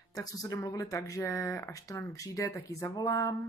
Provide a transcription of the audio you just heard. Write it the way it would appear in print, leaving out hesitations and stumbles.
Tak jsme se domluvili tak, že až to na mě přijde, tak ji zavolám.